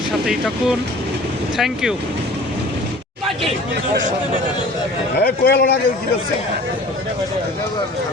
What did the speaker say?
সাথেই থাকুন। Thank you. হ্যাঁ, কোয়েল আগে কি?